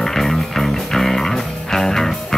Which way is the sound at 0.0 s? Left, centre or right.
Centre.